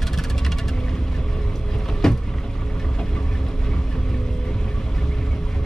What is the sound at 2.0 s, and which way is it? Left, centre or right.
Vehicle, centre.